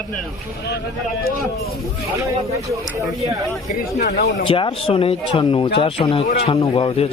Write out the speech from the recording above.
496, 496 ભાવ થયો.